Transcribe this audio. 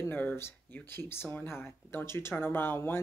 Nerves. You keep soaring high. Don't you turn around one.